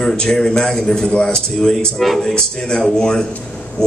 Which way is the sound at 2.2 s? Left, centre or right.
Centre.